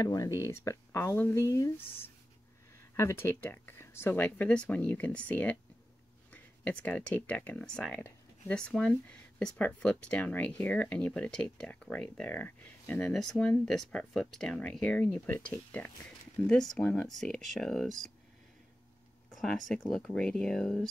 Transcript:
One of these, but all of these have a tape deck. So like for this one, you can see it. It's got a tape deck in the side. This one, this part flips down right here and you put a tape deck right there. And then this one, this part flips down right here and you put a tape deck. And this one, let's see, it shows classic look radios.